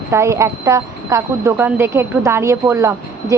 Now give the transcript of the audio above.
তাই একটা কাকুর দোকান দেখে একটু দাঁড়িয়ে পড়লাম যে।